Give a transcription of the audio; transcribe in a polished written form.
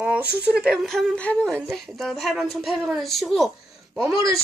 수수료 빼면 80,800원인데 일단 81,800원을 치고 뭐뭐를.